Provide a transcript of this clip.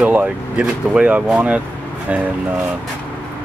I get it the way I want it, and.